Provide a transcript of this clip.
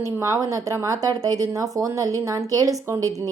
ನಿಮ್ಮ ಮಾವನ ಹತ್ರ ಮಾತಾಡ್ತಾ ಇದ್ದನ್ನ ಫೋನ್ನಲ್ಲಿ ನಾನು ಕೇಳಿಸ್ಕೊಂಡಿದ್ದೀನಿ.